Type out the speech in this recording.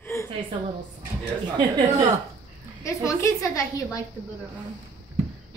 It tastes a little salty. Yeah, it's not that bad. This one kid said that he liked the booger one.